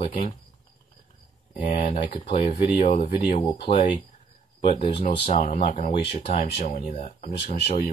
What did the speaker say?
Clicking, and I could play a video. The video will play, but there's no sound. I'm not going to waste your time showing you that. I'm just going to show you.